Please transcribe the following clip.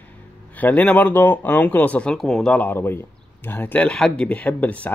خلينا برضو أنا ممكن أوصلها لكم موضوع العربية. يعني هتلاقي الحاج بيحب الساعات.